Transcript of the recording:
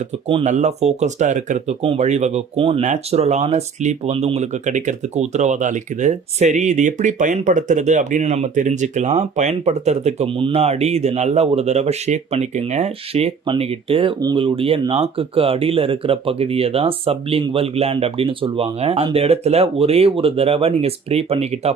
நல்லா ஃபோக்கஸ்டா இருக்கிறதுக்கும் வழிவகுக்கும். நேச்சுரலான ஸ்லீப் வந்து உங்களுக்கு கிடைக்கிறதுக்கு உத்தரவாதம் அளிக்குது. சரி, இது எப்படி பயன்படுத்துறது அப்படின்னு நம்ம தெரிஞ்சுக்கலாம். பயன்படுத்துறதுக்கு முன்னாடி இது நல்லா ஒரு தடவை ஷேக் பண்ணிக்கோங்க. ஷேக் பண்ணிக்கிட்டு உங்களுடைய நாக்குக்கு அடியில் இருக்கிற பகுதியை தான் சப்லிங்குவல் கிளாண்ட் அப்படின்னு சொல்லுவாங்க. அந்த இடத்துல ஒரே ஒரு தடவை நீங்க ஸ்ப்ரே பண்ணிக்கிட்டா